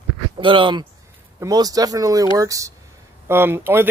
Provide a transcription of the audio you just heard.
But it most definitely works. Only thing